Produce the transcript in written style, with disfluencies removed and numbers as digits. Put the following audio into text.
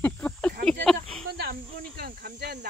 감자도 한 번도 안 보니까 감자.